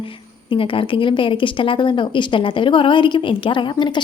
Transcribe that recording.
നിങ്ങൾക്ക് ആർക്കെങ്കിലും പേരയ്ക്ക ഇഷ്ടമല്ലാത്തതുണ്ടോ? ഇഷ്ടമല്ലാത്തവർ കുറവായിരിക്കും, എനിക്കറിയാം. അങ്ങനെ.